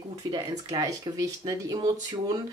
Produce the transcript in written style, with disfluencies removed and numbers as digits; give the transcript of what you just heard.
Gut wieder ins Gleichgewicht. Ne? Die Emotionen.